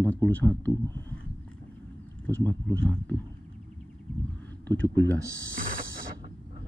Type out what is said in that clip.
41 plus 41 17.